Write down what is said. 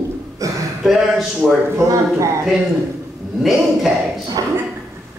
Parents were told to pin name tags.